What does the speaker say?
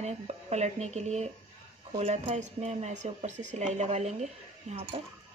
मैंने पलटने के लिए खोला था, इसमें हम ऐसे ऊपर से सिलाई लगा लेंगे यहाँ पर।